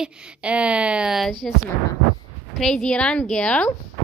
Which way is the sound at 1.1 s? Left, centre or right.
Centre.